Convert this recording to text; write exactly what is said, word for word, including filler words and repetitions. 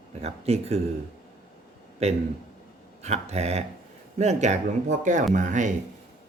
นะครับนี่คือ เป็น พระแท้ เนื่องจากหลวงพ่อแก้วมาให้